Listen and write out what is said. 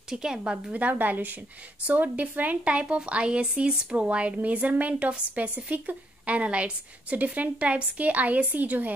ठीक है, without dilution. So different type of ISCs provide measurement of specific analytes. So different types के ISC जो है।